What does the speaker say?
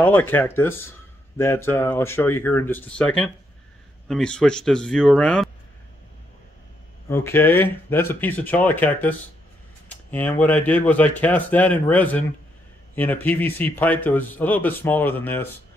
Cholla cactus that I'll show you here in just a second. Let me switch this view around. Okay, that's a piece of cholla cactus. And what I did was I cast that in resin in a PVC pipe that was a little bit smaller than this.